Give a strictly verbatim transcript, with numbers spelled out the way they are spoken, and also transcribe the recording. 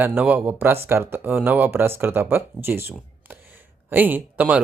નવા વપરાશકર્તા નવા વપરાશકર્તા પર જઈશું. અહીં તમારું.